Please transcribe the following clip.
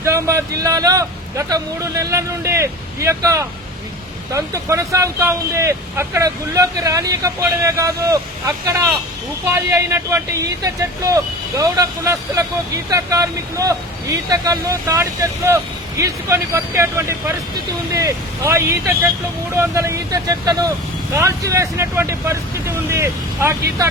నిజామాబాద్ జిల్లాలో గత 3 నెలల నుండి ఈ యొక్క తంతు కొనసాగుతా ఉంది. అక్కడ గుళ్ళోకి రానియకపోవడమే కాదు, అక్కడ ఉపాధి అయినటువంటి ఈత చెట్లు గౌడ కులస్తులకు గీత కార్మికులు ఈత కళ్ళు, తాడి చెట్లు గీసుకొని బతికేటువంటి పరిస్థితి ఉంది. ఆ ఈత చెట్లు 300 ఈత చెట్లను కాల్చివేసినటువంటి పరిస్థితి ఉంది. ఆ గీత.